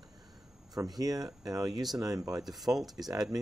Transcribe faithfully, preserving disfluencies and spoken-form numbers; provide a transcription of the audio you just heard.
From here, our username by default is admin.